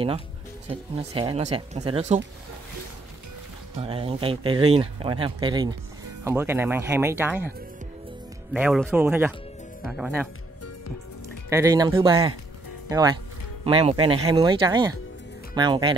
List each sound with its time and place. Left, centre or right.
0.7 s speech: centre
3.8 s speech: centre
8.5 s speech: centre
11.4 s speech: centre